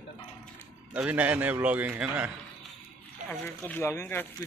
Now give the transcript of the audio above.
अभी नए नए ब्लॉगिंग है ना। अभी तो ब्लॉगिंग का।